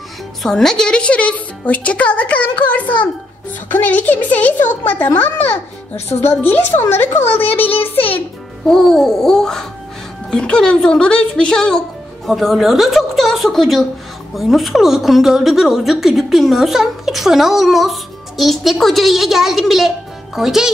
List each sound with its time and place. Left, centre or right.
0.4 s a woman's voice: centre; by 8.0 s left
8.6 s a woman's voice: centre